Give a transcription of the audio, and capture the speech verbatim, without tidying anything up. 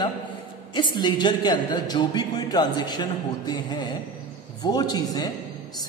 इस लेजर के अंदर जो भी कोई ट्रांजैक्शन होते हैं वो चीजें।